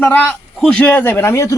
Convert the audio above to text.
আপনারা খুশি হয়ে যাবেন। আমি।